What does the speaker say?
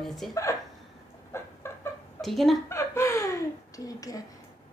वैसे ठीक है ना? ठीक है।